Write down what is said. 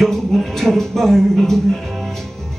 Don't tell.